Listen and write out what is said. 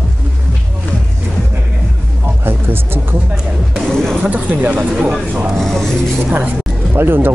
바이크 스티커? 선착순이라 가지고 하나씩. 빨리 온다고.